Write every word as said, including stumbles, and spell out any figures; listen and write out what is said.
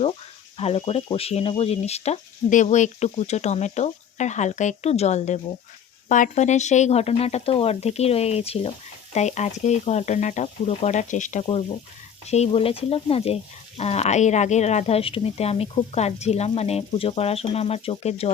ভালো করে কষিয়ে নেবো জিনিসটা। দেবো একটু কুচো টমেটো আর হালকা একটু জল দেবো। পার্ট ওয়ানের সেই ঘটনাটা তো অর্ধেকই রয়ে গেছিলো, তাই আজকে ওই ঘটনাটা পুরো করার চেষ্টা করব। সেই বলেছিলাম না যে এর আগের রাধা অষ্টমীতে আমি খুব কাঁদছিলাম, মানে পুজো করার সময় আমার চোখের জল।